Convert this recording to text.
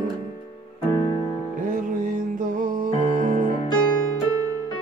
Me rindo.